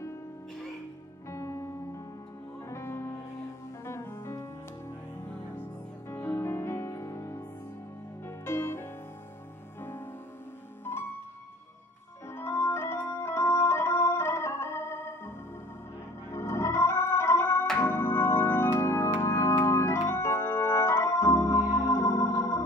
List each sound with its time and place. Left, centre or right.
1.3 s music: left
2.7 s music: left
12.3 s organ: left